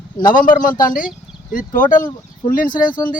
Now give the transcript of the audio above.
November month అండి. ఇది total full insurance ఉంది.